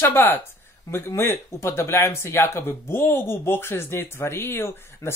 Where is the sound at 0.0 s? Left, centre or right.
Left.